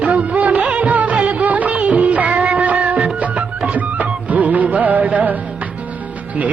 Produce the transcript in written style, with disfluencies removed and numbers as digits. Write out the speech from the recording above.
నువ్వు నేను వెలుగు నీడా. భూవాడ.